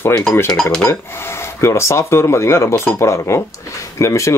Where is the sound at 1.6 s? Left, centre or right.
Left.